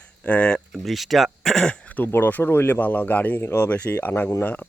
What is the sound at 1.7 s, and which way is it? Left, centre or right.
Speech, left.